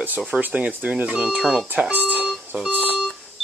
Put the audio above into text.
So first thing it's doing is an internal test. So it's